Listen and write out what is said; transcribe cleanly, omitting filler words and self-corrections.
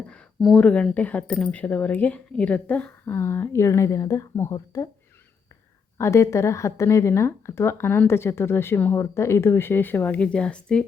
3 ಗಂಟೆ 10 ನಿಮಿಷದವರೆಗೆ ಇರುತ್ತೆ ಏಳನೇ ದಿನದ ಮುಹೂರ್ತ. ಅದೇ ಥರ 10ನೇ ದಿನ ಅಥವಾ ಅನಂತ ಚತುರ್ದಶಿ ಮುಹೂರ್ತ, ಇದು ವಿಶೇಷವಾಗಿ ಜಾಸ್ತಿ.